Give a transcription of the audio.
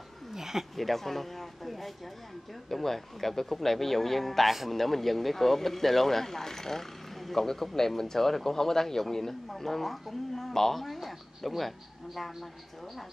Dạ. Thì đâu có nó. Đúng rồi, còn cái khúc này ví dụ như tạt thì mình nữa mình dừng cái cửa bích này luôn nè. Đó. Còn cái khúc này mình sửa thì cũng không có tác dụng gì nữa. Nó bỏ. Đúng rồi. Làm mình sửa lại.